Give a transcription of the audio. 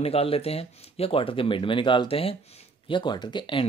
निकाल लेते हैं, या क्वार्टर के मिड में निकालते हैं, या क्वार्टर के एंड।